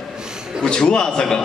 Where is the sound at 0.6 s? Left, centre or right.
Left.